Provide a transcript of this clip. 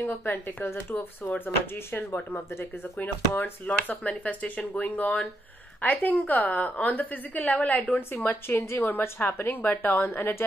King of Pentacles, the Two of Swords, the Magician, bottom of the deck is the Queen of Wands. Lots of manifestation going on. I think on the physical level, I don't see much changing or much happening, but on energetic